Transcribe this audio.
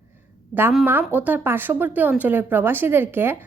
দাম্মাম ও তার পার্শ্ববর্তী অঞ্চলের প্রবাসীদেরকে।